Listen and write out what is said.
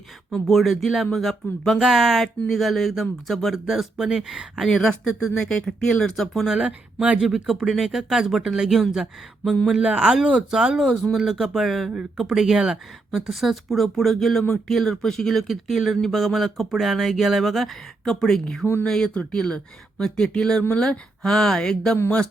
मग बोर्ड दिला, मग आपण बंगाट निघालो एकदम जबरदस्तपणे. आणि रस्त्यातच नाही का एका टेलरचा फोन आला, माझे बी कपडे नाही का काच बटनला घेऊन जा. मग म्हणलं आलोच आलोच म्हणलं कपडे घ्यायला. मग तसंच पुढं पुढं गेलो, मग टेलरपाशी गेलो की टेलरनी बघा मला कपडे आणायला गेलाय, बघा कपडे घेऊन नाही येतो टेलर. मग ते टेलर म्हणलं हा एकदम मस्त.